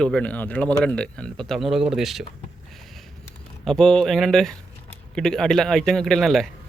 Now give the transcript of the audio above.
രൂപയാണ്. അതിനുള്ള മുതലുണ്ട്. ഞാൻ 600 രൂപ പ്രതീക്ഷിച്ചു. അപ്പോൾ എങ്ങനെയുണ്ട്? അടിയിൽ ഐറ്റം കിട്ടില്ലല്ലേ?